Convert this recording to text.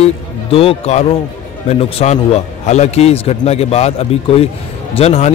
दो कारों में नुकसान हुआ। हालांकि इस घटना के बाद अभी कोई जनहानि।